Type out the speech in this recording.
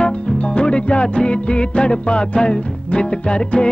उड़ जाती थी तड़पा कर नित करके।